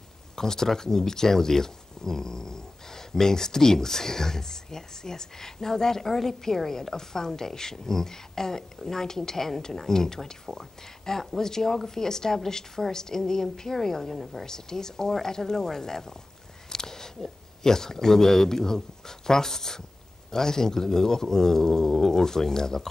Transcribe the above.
Construction became the mainstreams. Yes. Now that early period of foundation, 1910 to 1924, was geography established first in the imperial universities or at a lower level? Yes, first, I think also in other